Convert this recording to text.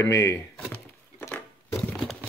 Me.